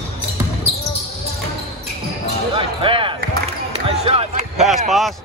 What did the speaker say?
Nice pass. Nice shot. Nice pass, boss.